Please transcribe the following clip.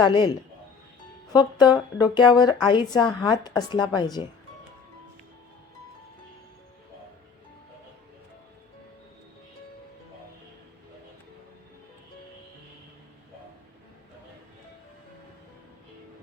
चालेल, फक्त डोक्यावर आईचा हात असला पाहिजे.